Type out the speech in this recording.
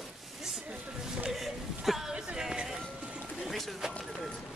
Oh shit. Make sure.